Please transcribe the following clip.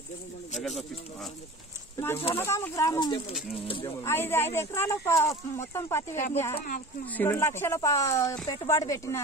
మా జనగామ గ్రామం 5 ఎకరాల మొత్తం పత్తి పెట్టిన, 2 లక్షల పెట్టుబడి పెట్టిన.